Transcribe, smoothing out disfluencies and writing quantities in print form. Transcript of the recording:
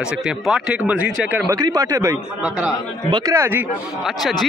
सकते हैं। पाठ एक मजीद चेक कर, बकरी पाठ है भाई? बकरा। बकरा है जी। अच्छा जी।